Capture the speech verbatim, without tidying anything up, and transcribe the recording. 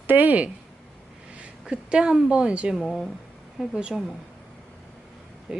그때 그때 한번 이제 뭐 해보죠 뭐.